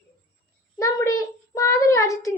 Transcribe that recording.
നമ്മുടെ മാതൃരാജ്യത്തിന്റെ.